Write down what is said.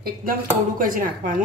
એકદમ થોડુંક જ નાખવાનું.